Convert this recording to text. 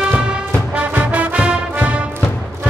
(no speech)